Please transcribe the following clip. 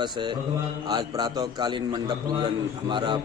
है। आज प्रातःकालीन मंडप पूजन हमारा।